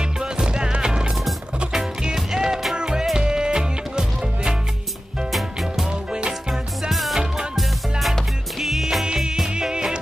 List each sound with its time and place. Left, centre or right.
0.2 s music: centre
5.3 s music: centre
5.9 s music: centre
6.5 s music: centre
9.0 s music: centre